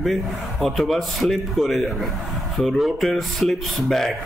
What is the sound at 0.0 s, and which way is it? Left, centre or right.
A man's voice, centre.